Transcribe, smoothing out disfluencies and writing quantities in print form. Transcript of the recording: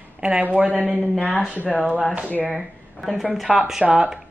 And I wore them in Nashville last year. Them from Topshop.